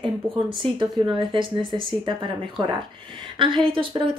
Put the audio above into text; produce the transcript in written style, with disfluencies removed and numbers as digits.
Empujoncito que uno a veces necesita para mejorar. Angelito, espero que